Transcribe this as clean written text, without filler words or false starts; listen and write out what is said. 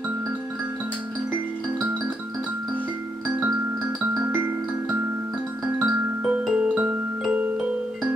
(no speech)